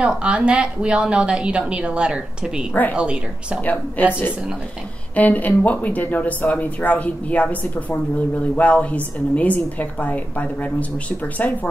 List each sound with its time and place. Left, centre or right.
0.0 s a woman's voice: centre
2.7 s a woman's voice: left
3.0 s a woman's voice: centre
3.6 s a woman's voice: left